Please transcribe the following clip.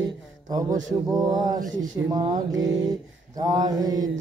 তব শুভ আশিস মাগে। গাহে।